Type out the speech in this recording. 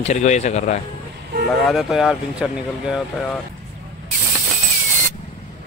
Puncture की वजह से कर रहा है। लगा दे तो यार, पंचर निकल गया होता यार।